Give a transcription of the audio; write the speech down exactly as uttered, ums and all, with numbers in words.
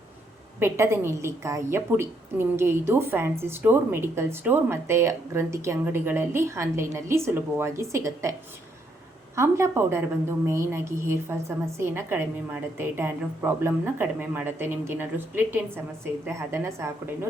ಬೆಟ್ಟದ ನೆಲ್ಲಿಕಾಯಿಯ ಪುಡಿ. ನಿಮಗೆ ಇದು fancy store, medical store ಮತ್ತು ಗ್ರಂಥಿಕೆ ಅಂಗಡಿಗಳಲ್ಲಿ ಆನ್ಲೈನಲ್ಲಿ ಸುಲಭವಾಗಿ ಸಿಗುತ್ತೆ. ಆಮ್ಲ ಪೌಡರ್ ಬಂದು ಮೇಯ್ನಾಗಿ ಹೇರ್ ಫಾಲ್ ಸಮಸ್ಯೆಯನ್ನು ಕಡಿಮೆ ಮಾಡುತ್ತೆ, ಡ್ಯಾಂಡ್ರಫ್ ಪ್ರಾಬ್ಲಮ್ನ ಕಡಿಮೆ ಮಾಡುತ್ತೆ. ನಿಮ್ಗೇನಾದರೂ ಸ್ಪ್ಲಿಟ್ ಎಂಡ್ ಸಮಸ್ಯೆ ಇದ್ದರೆ ಅದನ್ನು ಸಹ ಕೂಡ.